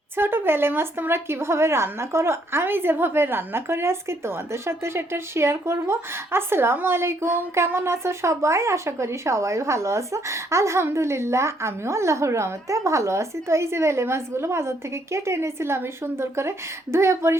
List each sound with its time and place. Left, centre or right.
0.2 s speech: right